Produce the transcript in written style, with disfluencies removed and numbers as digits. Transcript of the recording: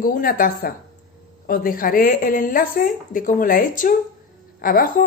Una taza. Os dejaré el enlace de cómo la he hecho abajo.